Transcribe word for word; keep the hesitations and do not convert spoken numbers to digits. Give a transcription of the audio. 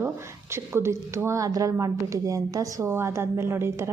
ಚಿಕ್ಕದಿತ್ತು, ಅದರಲ್ಲಿ ಮಾಡಿಬಿಟ್ಟಿದೆ ಅಂತ. ಸೊ ಅದಾದಮೇಲೆ ನೋಡಿ, ಈ ಥರ.